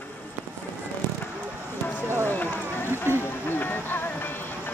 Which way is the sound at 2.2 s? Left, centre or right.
Left.